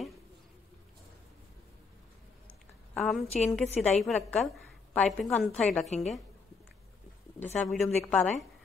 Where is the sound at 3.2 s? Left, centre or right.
Left.